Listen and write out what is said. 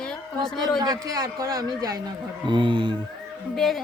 কোনো সময় রোদে আর করা আমি যাই না ঘরে। হুম।